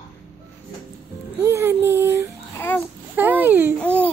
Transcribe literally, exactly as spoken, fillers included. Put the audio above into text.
Hey, honey. Hi.